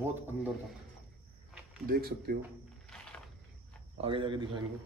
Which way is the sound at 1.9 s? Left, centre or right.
Right.